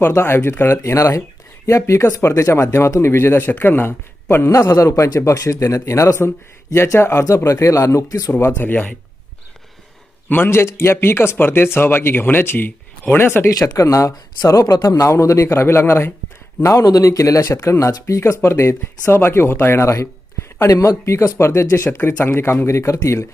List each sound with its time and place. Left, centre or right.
0.1 s speech: left
0.9 s speech: left
7.3 s speech: left
8.3 s speech: left
10.2 s speech: left
13.5 s speech: left
16.8 s speech: left
17.6 s speech: left
21.8 s speech: left
22.6 s speech: left